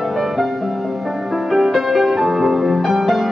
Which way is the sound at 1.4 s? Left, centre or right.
Centre.